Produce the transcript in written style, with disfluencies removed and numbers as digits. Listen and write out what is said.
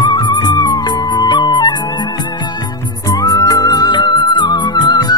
(no speech)